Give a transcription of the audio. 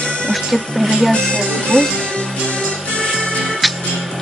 Может, тебе пригодятся гвозди?